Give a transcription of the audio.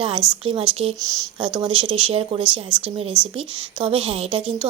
Ice cream আজকে তোমাদের সাথে শেয়ার করেছি, আইসক্রিমের রেসিপি। তবে হ্যাঁ, এটা কিন্তু